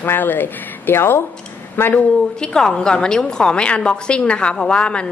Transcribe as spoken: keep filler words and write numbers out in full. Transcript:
มากเลย เดี๋ยวมาดูที่กล่องก่อนวันนี้อุ้มขอไม่ unboxing นะคะ เพราะว่ามัน